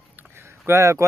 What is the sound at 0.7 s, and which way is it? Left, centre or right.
Speech, right.